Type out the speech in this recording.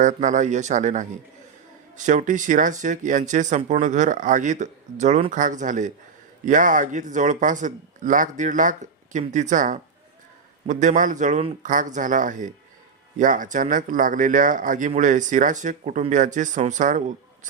प्रयत्नाला यश आले नाही. शेवटी शिराज शेख यांचे संपूर्ण घर आगीत जळून खाक झाले. या आगीत जवळपास लाख 1.5 लाख किमतीचा मुद्देमाल जळून खाक झाला आहे. या अचानक लागलेल्या आगीमुळे सिराज शेख कुटुंबियांचे संसार.